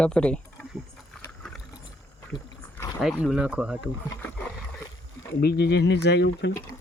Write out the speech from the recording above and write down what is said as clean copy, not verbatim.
ટપરી. આટલું નાખો હાટું, બીજું જે નહીં જાય એવું પણ.